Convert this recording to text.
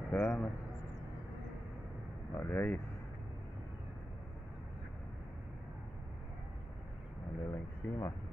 Bacana. Olha isso. Olha lá em cima.